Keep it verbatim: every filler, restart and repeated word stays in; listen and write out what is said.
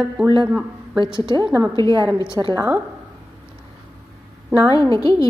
உள்ளே வச்சுட்டு நம்ம பிழிய ஆரம்பிச்சிடலாம். நான் இன்றைக்கி